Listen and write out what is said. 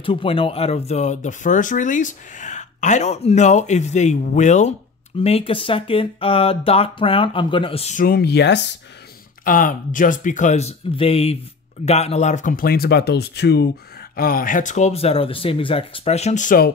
2.0 out of the first release. I don't know if they will make a second Doc Brown. I'm going to assume yes, just because they've gotten a lot of complaints about those two head sculpts that are the same exact expression. So